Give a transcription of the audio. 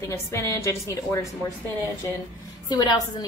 Thing of spinach. I just need to order some more spinach and see what else is in the